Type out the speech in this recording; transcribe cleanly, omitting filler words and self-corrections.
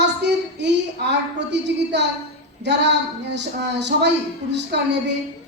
আজকের এই আর্ট প্রতিযোগিতায় যারা সবাই পুরস্কার নেবে।